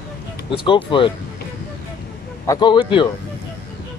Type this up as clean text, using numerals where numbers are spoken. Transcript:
Let's go for it. I go with you.